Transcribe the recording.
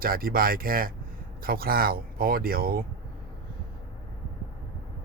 จะอธิบายแค่ คร่าวๆ เพราะเดี๋ยว